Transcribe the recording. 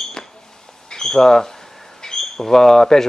Опять же,